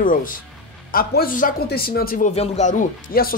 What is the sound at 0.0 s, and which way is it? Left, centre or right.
Speech, left.